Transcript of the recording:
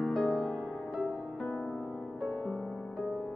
(no speech)